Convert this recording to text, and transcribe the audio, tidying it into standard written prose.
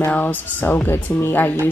Smells so good to me. I use